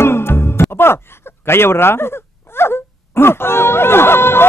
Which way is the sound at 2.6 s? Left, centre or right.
Left.